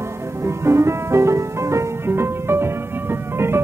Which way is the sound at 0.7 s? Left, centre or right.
Right.